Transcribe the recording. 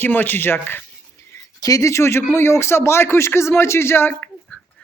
Kim açacak? Kedi çocuk mu yoksa baykuş kız mı açacak?